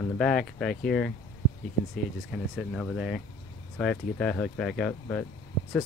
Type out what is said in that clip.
On the back here, you can see it just kind of sitting over there. So I have to get that hooked back up, but it's just